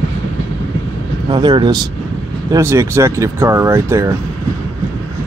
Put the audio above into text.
Oh, there it is. There's the executive car right there.